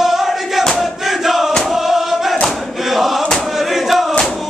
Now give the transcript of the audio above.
के मत जाओ, मैं तन्हा मर जाऊं।